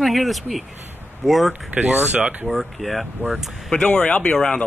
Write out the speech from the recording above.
Not here this week. Work, Because you suck. Work, yeah, work. But don't worry, I'll be around a